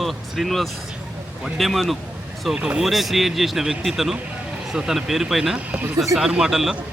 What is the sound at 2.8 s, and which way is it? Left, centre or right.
A man's voice, centre.